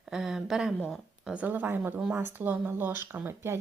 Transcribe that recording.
Беремо, заливаємо 2 столовими ложками 5